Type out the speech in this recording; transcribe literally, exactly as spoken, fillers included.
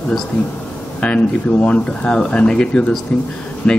this thing. And if you want to have a negative this thing,